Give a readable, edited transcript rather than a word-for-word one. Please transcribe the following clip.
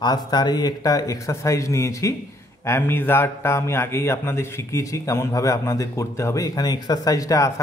আজ তারই একটা এক্সারসাইজ নিয়েছি। অ্যাম is আরটা আমি আগেই আপনাদের শিখিয়েছি কেমনভাবে আপনাদের করতে হবে। এখানে এক্সারসাইজটা আশা